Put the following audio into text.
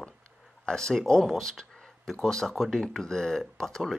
I say almost because according to the pathologist,